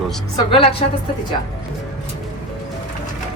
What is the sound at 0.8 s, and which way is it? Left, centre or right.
Speech, centre.